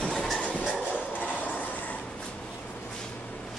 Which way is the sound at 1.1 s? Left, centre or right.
Left.